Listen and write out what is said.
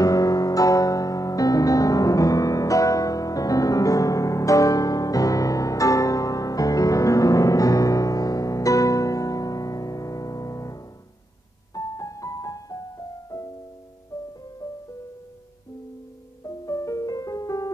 (no speech)